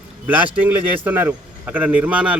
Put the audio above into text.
బ్లాస్టింగ్లు చేస్తున్నారు. అక్కడ నిర్మాణాలు.